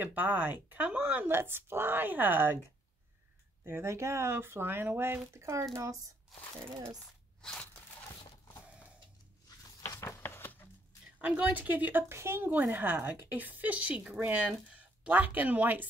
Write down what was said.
Goodbye. Come on, let's fly hug. There they go, flying away with the Cardinals. There it is. I'm going to give you a penguin hug, a fishy grin, black and white.